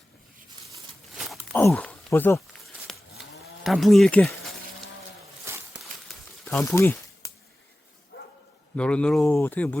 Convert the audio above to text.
어우, 벌써 단풍이 이렇게, 단풍이 노릇노릇하게.